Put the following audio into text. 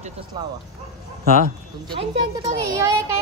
हा.